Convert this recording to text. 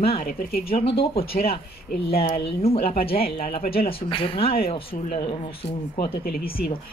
Mare, perché il giorno dopo c'era la pagella sul giornale o su un quote televisivo.